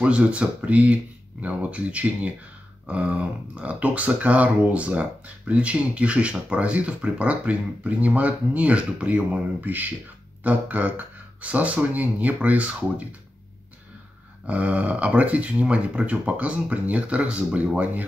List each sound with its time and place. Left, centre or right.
0.0 s speech: right
14.4 s speech: right